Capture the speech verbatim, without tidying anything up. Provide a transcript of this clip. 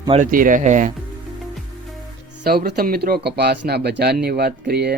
મળતી રહે. સૌપ્રથમ મિત્રો, કપાસના બજારની વાત કરીએ.